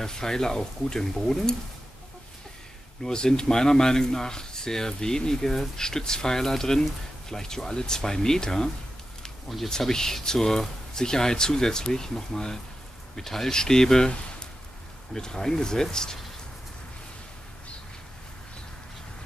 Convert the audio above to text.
Pfeiler auch gut im Boden. Nur sind meiner Meinung nach sehr wenige Stützpfeiler drin, vielleicht so alle 2 Meter. Und jetzt habe ich zur Sicherheit zusätzlich nochmal Metallstäbe mit reingesetzt.